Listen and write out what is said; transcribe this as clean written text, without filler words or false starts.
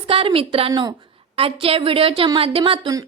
नमस्कार मित्रांनो, आजच्या व्हिडिओच्या माध्यमातून.